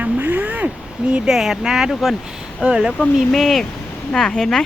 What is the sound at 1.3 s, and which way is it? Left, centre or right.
Speech, centre.